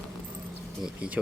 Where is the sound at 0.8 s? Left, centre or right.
Centre.